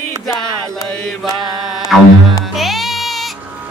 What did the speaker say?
जालैमा। ए।